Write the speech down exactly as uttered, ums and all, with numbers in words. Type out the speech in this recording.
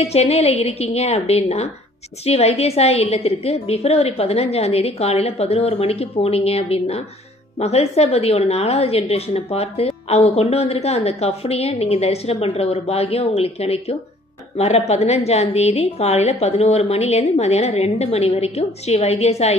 சென்னையில் இருக்கீங்க அப்படின்னா ஸ்ரீ வைத்தியசாயி இல்லத்திற்கு பிப்ரவரி பதினஞ்சாம் தேதி காலையில் பதினோரு மணிக்கு போனீங்க அப்படின்னா மகள்சபதியோட நாலாவது ஜென்ரேஷனை பார்த்து அவங்க கொண்டு வந்திருக்க அந்த கஃப்னியை நீங்கள் தரிசனம் பண்ணுற ஒரு பாக்கியம் உங்களுக்கு கிடைக்கும். வர்ற பதினஞ்சாம் தேதி காலையில் பதினோரு மணிலேருந்து மதியானம் ரெண்டு மணி வரைக்கும் ஸ்ரீ வைத்தியசாயி.